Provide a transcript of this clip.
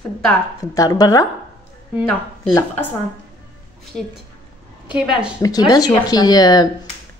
في الدار. في الدار. برا؟ Non. لا. شوف أصلا في يدي كيبانش. ما كيبانش، هو كي.